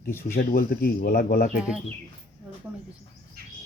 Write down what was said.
কি সুইসাইড বলতে কি গলা গলা কেটে কি? ওরকমই কিছু।